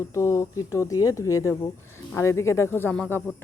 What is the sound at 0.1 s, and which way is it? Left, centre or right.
Speech, left.